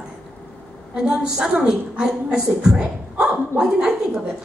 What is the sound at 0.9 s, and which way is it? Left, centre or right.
A woman's voice, centre.